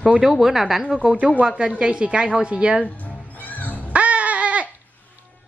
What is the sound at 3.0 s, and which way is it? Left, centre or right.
Music, left.